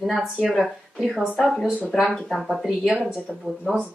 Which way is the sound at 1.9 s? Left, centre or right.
Centre.